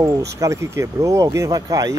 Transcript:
Os caras que quebrou, alguém vai cair.